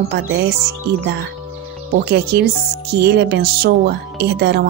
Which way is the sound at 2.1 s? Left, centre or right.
Right.